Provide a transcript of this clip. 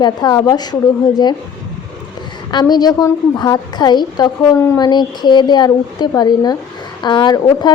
ব্যথা আবার শুরু হয়ে যায়। আমি যখন ভাত খাই তখন মানে খেয়ে দিয়ে আর উঠতে পারি না, আর ওঠার।